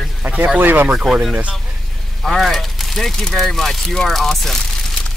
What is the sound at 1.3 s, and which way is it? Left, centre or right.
Speech, centre.